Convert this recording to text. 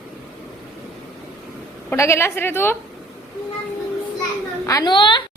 कुठं गेलास रे तू? आणू.